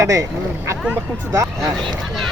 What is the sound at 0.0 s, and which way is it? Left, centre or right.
Speech, right.